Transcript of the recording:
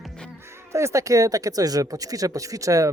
To jest takie coś, że poćwiczę, poćwiczę.